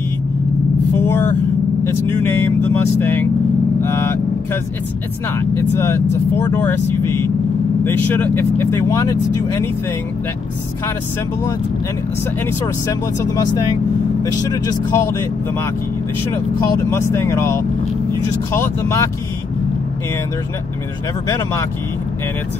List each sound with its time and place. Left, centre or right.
0.9 s vehicle: centre
2.1 s speech: centre
5.4 s speech: centre
12.8 s speech: centre
16.9 s speech: centre
18.6 s speech: centre